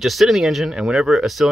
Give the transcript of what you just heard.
Just sit in the engine, and whenever a